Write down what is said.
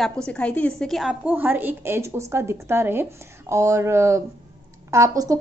आपको सिखाई थी, जिससे कि आपको हर एक एज उसका दिखता रहे और आप उसको।